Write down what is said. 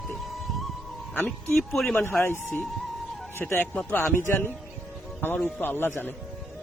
আমি কি পরিমাণ হারাইছি সেটা একমাত্র আমি জানি, আমার উপর আল্লাহ জানে।